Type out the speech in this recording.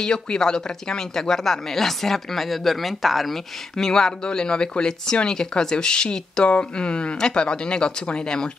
Io qui vado praticamente a guardarmene la sera prima di addormentarmi, mi guardo le nuove collezioni, che cosa è uscito, e poi vado in negozio con le idee molto